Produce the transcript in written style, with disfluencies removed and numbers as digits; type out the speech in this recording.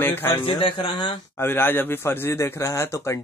नहीं खाएंगे। फर्जी देख रहे हैं। अभी राज अभी फर्जी देख रहा है तो।